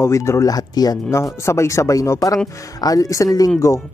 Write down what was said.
Ma-withdraw lahat yan, no? Sabay-sabay, no? Parang isang linggo.